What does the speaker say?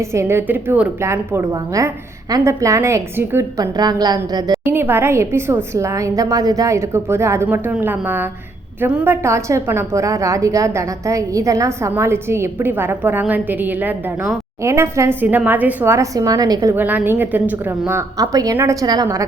சேர்ந்து திருப்பி ஒரு பிளான் போடுவாங்க. அந்த பிளானை எக்ஸிக்யூட் பண்ணுறாங்களான்றது இனி வர எபிசோட்ஸ்லாம் இந்த மாதிரி தான் இருக்க போது. அது மட்டும் இல்லாமல் ரொம்ப டார்ச்சர் பண்ண போகிறா ராதிகா தனத்தை. இதெல்லாம் சமாளித்து எப்படி வரப்போகிறாங்கன்னு தெரியல தனம். ஏன்னா ஃப்ரெண்ட்ஸ், இந்த மாதிரி சுவாரஸ்யமான நிகழ்வுகள்லாம் நீங்கள் தெரிஞ்சுக்கிறோமா? அப்போ என்னோட சேனலை.